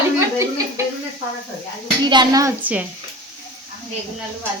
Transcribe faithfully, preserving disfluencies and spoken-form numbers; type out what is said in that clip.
কি রান্না হচ্ছে? বেগুন আলু ভাজা।